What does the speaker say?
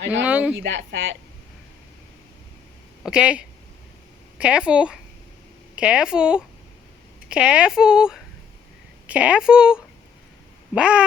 I don't know he that fat. Okay, careful, careful, careful, careful. Bye.